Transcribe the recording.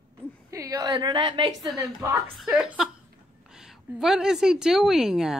Here you go, Internet Mason in boxers. What is he doing?